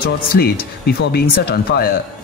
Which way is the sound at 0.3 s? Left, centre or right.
Left.